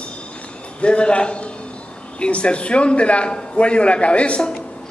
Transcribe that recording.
Desde la inserción de la cuello a la cabeza.